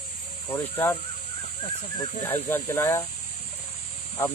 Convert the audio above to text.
4 star, वो 2.5 साल चलाया। अब।